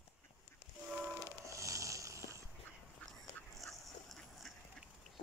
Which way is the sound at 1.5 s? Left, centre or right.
Right.